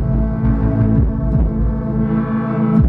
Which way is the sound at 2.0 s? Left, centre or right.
Centre.